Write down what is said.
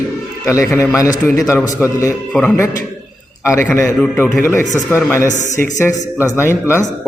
তাহলে এখানে -20, তার উপর স্কোয়ার দিলে 400, আর এখানে রুটটা উঠে গেল, x square minus six x plus nine plus।